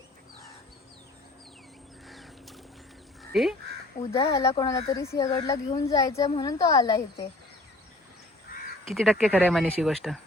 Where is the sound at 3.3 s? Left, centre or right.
Centre.